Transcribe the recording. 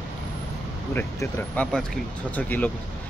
पुरै त्यत्रो 5-5 किलो 6-6 किलोको।